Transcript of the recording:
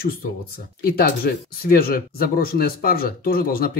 чувствоваться. И также свежезаброшенная спаржа тоже должна